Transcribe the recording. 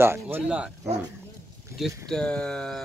والله. جيت.